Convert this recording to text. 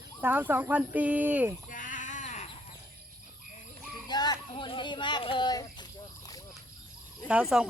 สาว2,000 ปี สุดยอดหุ่นดีมากเลย สาวสอง